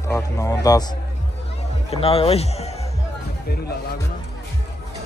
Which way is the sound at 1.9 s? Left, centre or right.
Left.